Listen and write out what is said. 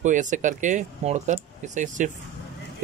को ऐसे करके मोड़कर इसे सिर्फ।